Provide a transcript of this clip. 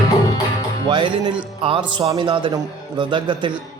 വയലിനിൽ R സ്വാമിനാഥനും മൃദംഗത്തിൽ